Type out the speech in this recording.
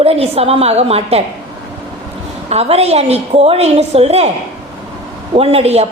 கூட நீ சமமாக மாட்ட. அவரையா நீ கோழைன்னு சொல்ற? உன்னுடைய